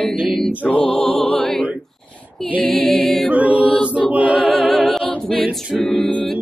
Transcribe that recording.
Joy. He rules the world with truth.